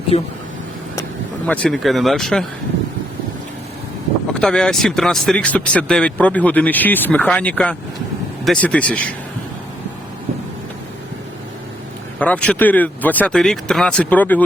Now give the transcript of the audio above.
Нема цінника, йде далі. Octavia A7, 13 рік, 159 пробігу, 1,6, механіка, 10 тисяч. RAV4, 20 рік, 13 пробігу.